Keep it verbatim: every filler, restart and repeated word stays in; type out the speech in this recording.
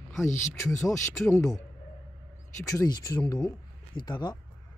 한 이십 초에서 십 초 정도, 십 초에서 이십 초 정도 있다가.